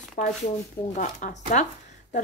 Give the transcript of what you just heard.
Spațiu în punga asta, dar